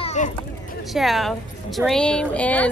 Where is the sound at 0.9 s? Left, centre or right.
Centre.